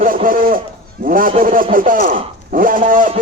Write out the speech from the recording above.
नातेपुते फलटण या नावाची.